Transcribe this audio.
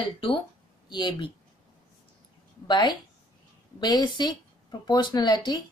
To AB by basic proportionality.